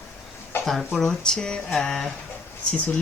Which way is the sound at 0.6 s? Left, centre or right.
Centre.